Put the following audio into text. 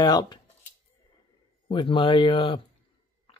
Out with my.